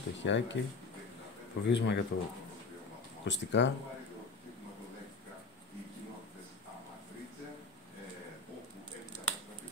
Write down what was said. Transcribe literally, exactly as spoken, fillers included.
Το χιάκι, φοβίσμα για το ακουστικά.